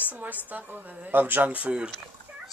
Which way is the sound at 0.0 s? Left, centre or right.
Right.